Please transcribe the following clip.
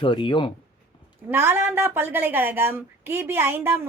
தெரியும். நாலாந்தா பல்கலைக்கழகம் கிபி 5ஆம்.